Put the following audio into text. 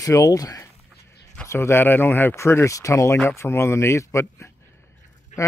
Filled so that I don't have critters tunneling up from underneath, but